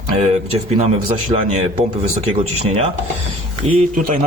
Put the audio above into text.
gdzie wpinamy w zasilanie pompy wysokiego ciśnienia. I tutaj